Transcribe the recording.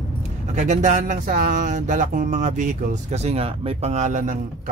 Ang kagandahan lang sa dala kong mga vehicles kasi nga may pangalan ng